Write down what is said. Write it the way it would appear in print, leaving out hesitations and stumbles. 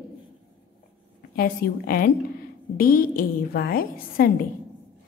SUNDAY, Sunday.